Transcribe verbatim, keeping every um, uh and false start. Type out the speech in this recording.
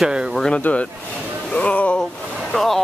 Okay, we're gonna do it. Oh, oh.